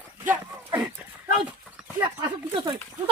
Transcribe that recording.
લે, પાછો બીજો ચડ્યો.